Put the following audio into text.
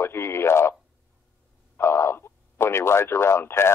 He when he rides around town.